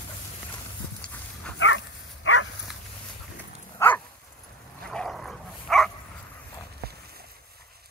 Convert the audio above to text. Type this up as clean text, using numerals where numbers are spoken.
(no speech)